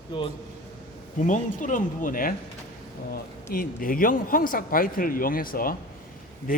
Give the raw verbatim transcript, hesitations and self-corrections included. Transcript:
요 구멍 뚫은 부분에 어, 이 내경 황삭 바이트를 이용해서.